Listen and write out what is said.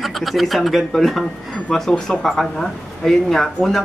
Kasi isang ganto lang, masusuka ka na. Ayun nga, unang